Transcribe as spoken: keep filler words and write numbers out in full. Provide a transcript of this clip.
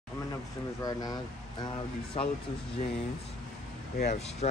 I'm in Number Simmons right now. I have these Solitude jeans. They have stripes.